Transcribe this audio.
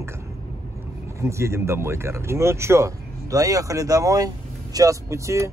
Едем домой, короче. Ну чё, доехали домой. Час пути.